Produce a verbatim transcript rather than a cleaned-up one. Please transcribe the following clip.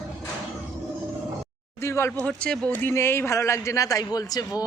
বৌদির গল্প হচ্ছে, বৌদি নেই, ভালো লাগছে না, তাই বলছে বোন।